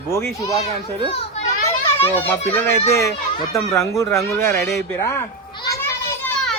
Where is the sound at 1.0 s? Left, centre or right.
Left.